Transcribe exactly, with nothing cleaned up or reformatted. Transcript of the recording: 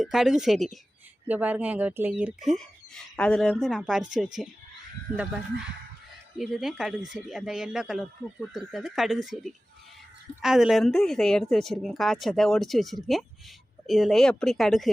கடுகு செடி இங்கே பாருங்கள், எங்கள் வீட்டில் இருக்குது. அதுலேருந்து நான் பறித்து வச்சேன். இந்த பாருங்கள், இதுதான் கடுகு செடி. அந்த எல்லோ கலர் பூ பூத்துருக்கிறது கடுகு செடி. அதுலேருந்து இதை எடுத்து வச்சுருக்கேன். காய்ச்சதை ஒடிச்சு வச்சுருக்கேன். இதில் எப்படி கடுகு.